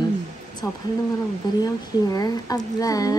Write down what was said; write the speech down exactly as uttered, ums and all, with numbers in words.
So I'll put in a little video here of this.